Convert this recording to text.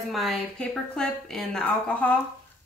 My paper clip and the alcohol.